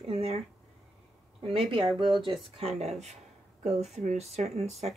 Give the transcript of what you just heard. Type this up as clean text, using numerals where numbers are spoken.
In there. And maybe I will just kind of go through certain sections.